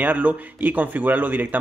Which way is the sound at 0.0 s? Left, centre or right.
Right.